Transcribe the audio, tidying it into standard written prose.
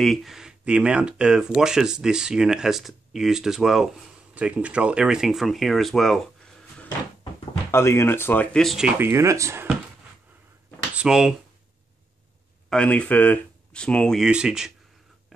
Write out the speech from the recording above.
The amount of washes this unit has used as well. So you can control everything from here as well. Other units like this, cheaper units, small, only for small usage.